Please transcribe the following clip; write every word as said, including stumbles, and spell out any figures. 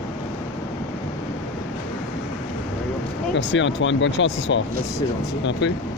Merci Antoine, bonne chance ce soir. Merci, c'est gentil. T'en prie.